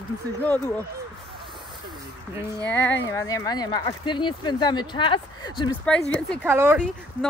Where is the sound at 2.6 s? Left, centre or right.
Centre.